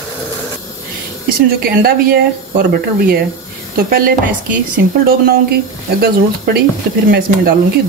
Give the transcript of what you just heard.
इसमें जो कि अंडा भी है और बटर भी है। तो पहले मैं इसकी सिंपल डो बनाऊंगी, अगर ज़रूरत पड़ी तो फिर मैं इसमें डालूंगी।